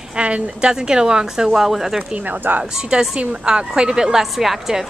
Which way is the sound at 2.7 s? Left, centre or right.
Right.